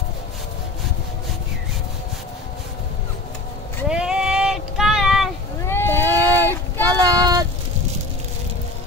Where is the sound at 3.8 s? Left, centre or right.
Centre.